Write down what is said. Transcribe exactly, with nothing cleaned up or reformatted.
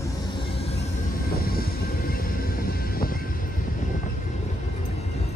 (no speech)